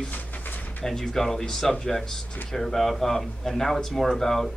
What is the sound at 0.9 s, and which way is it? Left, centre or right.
Speech, centre.